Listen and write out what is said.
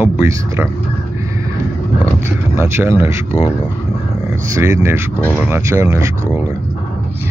Быстро. Вот. Начальная школа, средняя школа, начальная школа.